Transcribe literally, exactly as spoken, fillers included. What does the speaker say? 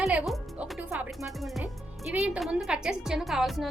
లేవు, ఒక two fabric మాత్రం ఉన్నాయి. ఇవి ఇంతకుముందు కట్ చేసి ఇచ్చాను, కావాల్సిన.